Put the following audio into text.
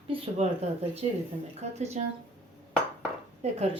Bir su bardağı da cevizimi katacağım ve karıştıracağım.